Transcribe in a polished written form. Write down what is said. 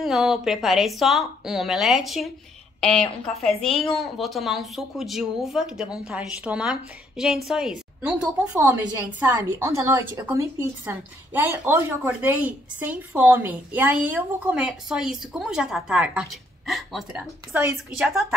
Eu preparei só um omelete, um cafezinho, vou tomar um suco de uva, que deu vontade de tomar. Gente, só isso. Não tô com fome, gente, sabe? Ontem à noite eu comi pizza. E aí hoje eu acordei sem fome. E aí eu vou comer só isso. Como já tá tarde... Mostrar. Só isso, já tá tarde.